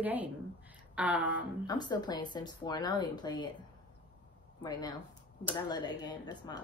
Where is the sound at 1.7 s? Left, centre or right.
Centre.